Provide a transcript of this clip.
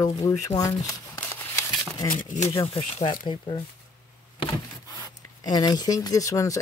Loose ones and use them for scrap paper. And I think this one's